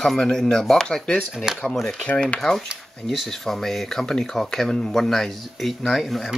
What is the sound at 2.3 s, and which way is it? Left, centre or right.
Speech, centre.